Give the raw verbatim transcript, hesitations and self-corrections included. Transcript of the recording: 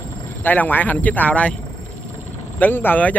Đây là ngoại hình chiếc tàu đây. Đứng từ ở trên.